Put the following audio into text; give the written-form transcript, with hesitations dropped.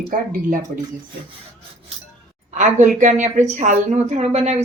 ગલકા ઢીલા પડી જશે. આ ગલકાની આપણે છાલનું અથાણું બનાવી.